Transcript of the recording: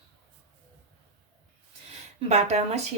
বাটা আমার।